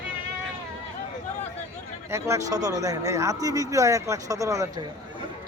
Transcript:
1,17,000। দেখেন এই হাতি বিক্রি হয় 1,17,000 টাকা।